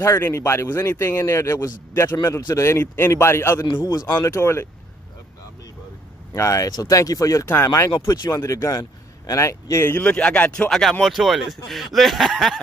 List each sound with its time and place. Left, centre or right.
0.3 s a man's voice: left
3.9 s speech: left
4.4 s a man's voice: left
6.3 s speech: left
7.4 s a man's voice: left
8.2 s speech: left
9.4 s speech: left
9.8 s speech: left
10.7 s speech: centre